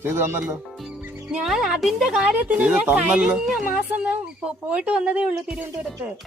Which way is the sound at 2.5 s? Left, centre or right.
Right.